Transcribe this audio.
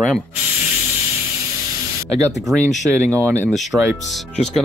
I got the green shading on in the stripes. Just going